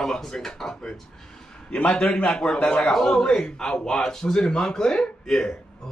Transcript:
I was in college. Yeah, my Dirty Mac worked as I got older. Wait. I watched. Was it in Montclair? Yeah.